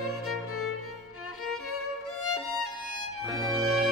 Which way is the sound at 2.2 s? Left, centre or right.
Left.